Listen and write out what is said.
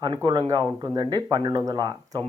అనుకూలంగా ఉంటుందండి. 1290.